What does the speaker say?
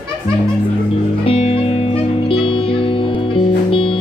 (no speech)